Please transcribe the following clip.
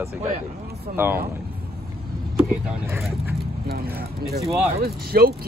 Wait, I want some milk. Oh my. Okay, throwing it away. No, I'm not. I'm joking. Yes, you are. I was joking.